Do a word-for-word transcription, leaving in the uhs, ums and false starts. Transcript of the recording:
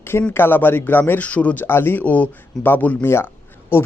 দক্ষিণ কালাবাড়ি গ্রামের সুরুজ আলী ও বাবুল মিয়া।